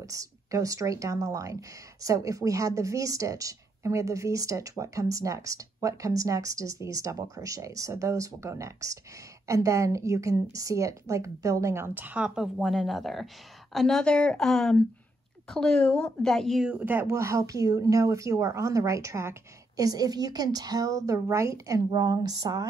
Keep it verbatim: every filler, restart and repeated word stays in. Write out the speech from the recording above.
Go straight down the line. So if we had the V-stitch and we had the V-stitch, what comes next? What comes next is these double crochets. So those will go next. And then you can see it like building on top of one another. Another um, clue that you that will help you know if you are on the right track is if you can tell the right and wrong side.